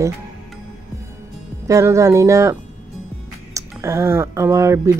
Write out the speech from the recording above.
কেন জানি না আমার।